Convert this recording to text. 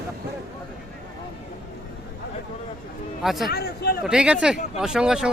আচ্ছা, তো ঠিক আছে, অসংখ্য অসংখ্য।